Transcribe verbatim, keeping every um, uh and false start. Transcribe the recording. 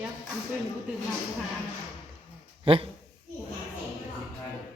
เดี๋ยวมื้อคืนกูตื่นมากูหา ฮะ